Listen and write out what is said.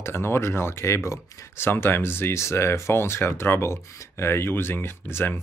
An original cable. Sometimes these phones have trouble using them.